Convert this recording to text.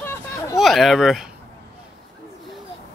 Whatever.